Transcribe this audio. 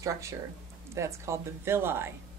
Structure that's called the villi.